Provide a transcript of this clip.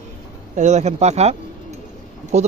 এই যে দেখেন পাখা।